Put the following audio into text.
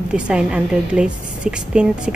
Design underglaze 16.